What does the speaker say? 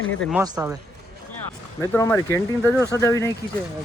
નીતિન મસ્ત આવે. મિત્રો, અમારી કેન્ટીન તો જો સજાવી નાખી છે.